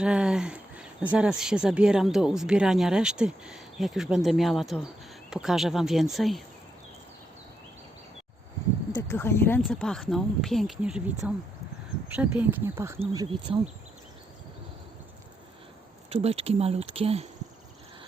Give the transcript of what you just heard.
Zaraz się zabieram do uzbierania reszty. Jak już będę miała, to pokażę Wam więcej. Tak, kochani, ręce pachną pięknie żywicą. Przepięknie pachną żywicą. Czubeczki malutkie.